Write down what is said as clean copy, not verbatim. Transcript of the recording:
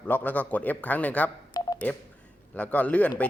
ล็อกแล้วก็กด F ครั้งหนึ่งครับ F แล้วก็เลื่อนไป